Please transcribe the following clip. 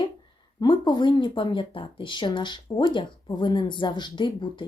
Ми повинні пам'ятати, що наш одяг повинен завжди бути.